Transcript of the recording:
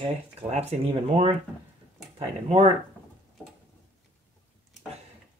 Okay, it's collapsing even more. Tighten it more.